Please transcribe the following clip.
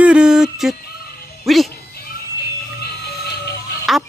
Widih. Apa?